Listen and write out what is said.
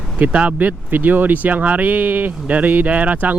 Kita update video di siang hari dari daerah Canggu.